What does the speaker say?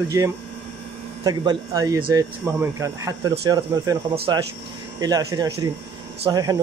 الجيم تقبل أي زيت مهما كان، حتى لو سيارة من 2015 إلى 2020. صحيح أنه.